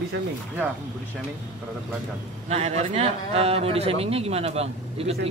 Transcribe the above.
Shaming? Ya, body shaming terhadap klien kami. Nah, RR-nya body shamingnya gimana, Bang? Ikut.